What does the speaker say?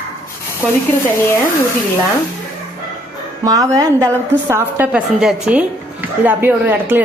கொதிக்கிற தண்ணியை ஊற்றிக்கலாம். மாவை அந்த அளவுக்கு சாஃப்டாக பிசைஞ்சாச்சு. இதை அப்படியே ஒரு இடத்துல.